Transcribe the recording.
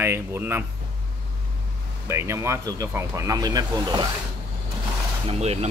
245 75W dùng cho phòng khoảng 50 m² đổ lại. 50.